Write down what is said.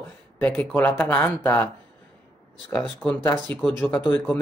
perché con l'Atalanta scontrarsi con giocatori come